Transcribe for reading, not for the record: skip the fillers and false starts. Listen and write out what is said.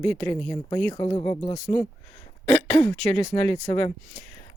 Робіть рентген. Поїхали в обласну, в челюстно-лицеве.